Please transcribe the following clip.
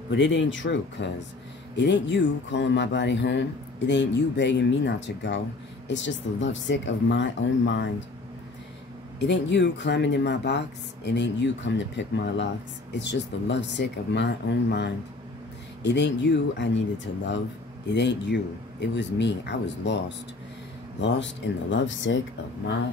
But it ain't true, 'cause it ain't you calling my body home. It ain't you begging me not to go. It's just the lovesick of my own mind. It ain't you climbing in my box. It ain't you come to pick my locks. It's just the lovesick of my own mind. It ain't you I needed to love. It ain't you. It was me. I was lost. Lost in the lovesick of my